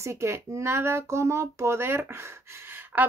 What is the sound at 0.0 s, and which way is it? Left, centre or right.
Speech, right.